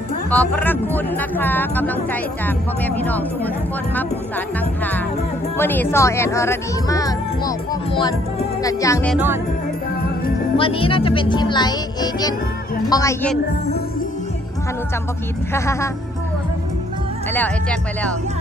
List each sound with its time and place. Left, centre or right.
0.3 s speech: centre
5.6 s speech: centre
9.1 s music: centre
10.6 s speech: centre
15.5 s speech: centre
17.3 s speech: centre